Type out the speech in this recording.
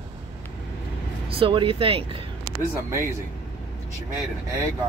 So what do you think? This is amazing. She made an egg.